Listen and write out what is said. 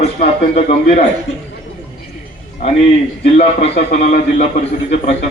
प्रश्न अत्यंत गंभीर आहे आणि जिल्हा प्रशासनाला, जिल्हा परिषदेच्या प्रशासनाला.